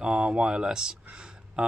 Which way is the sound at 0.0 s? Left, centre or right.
Right.